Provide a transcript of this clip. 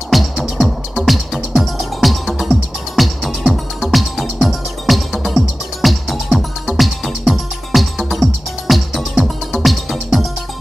(no speech)